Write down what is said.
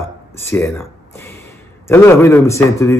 Siena. E allora quello che mi sento di